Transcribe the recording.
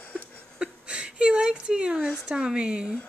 He likes being on his tummy.